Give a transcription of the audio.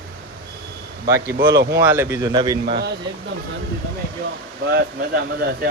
બાકી બોલો, શું હાલે બીજું નવીનમાં? બસ એકદમ શાંતિ, તમે કયો? બસ મજા મજા છે.